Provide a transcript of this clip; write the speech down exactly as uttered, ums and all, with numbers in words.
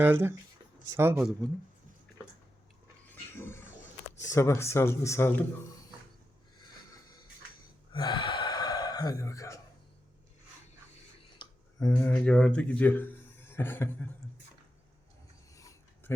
Geldi. Salmadı bunu. Sabah saldı, saldım. Hadi bakalım. Ha, gördü gidiyor.